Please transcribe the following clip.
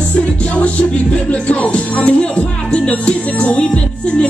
Acidic, yo, it should be biblical. I'm hip hop in the physical, even.